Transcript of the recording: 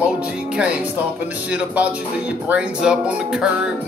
OG Kane, stomping the shit about you, leave your brains up on the curb.